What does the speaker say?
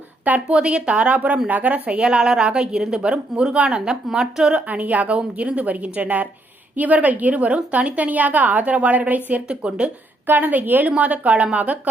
தற்போதைய தாராபுரம் நகர செயலாளராக இருந்து வரும் முருகானந்தம் மற்றொரு அணியாகவும் இருந்து வருகின்றனர். இவர்கள் இருவரும் தனித்தனியாக ஆதரவாளர்களை சேர்த்துக் கொண்டு கடந்த 7 மாத காலமாக